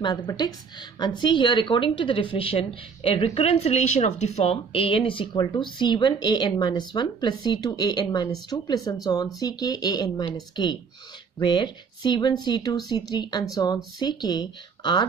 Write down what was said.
Mathematics, and see here, according to the definition, a recurrence relation of the form an is equal to c1 an minus 1 plus c2 an minus 2 plus and so on ck an minus k, where c1, c2, c3 and so on ck are